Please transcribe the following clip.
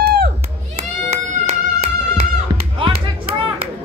Haunted truck!